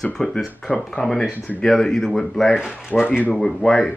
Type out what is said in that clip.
To put this combination together, either with black or either with white.